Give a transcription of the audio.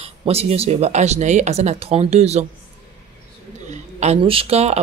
Mwasi nyonso ya ba âge na ye, aza na 32 ans. Anushka.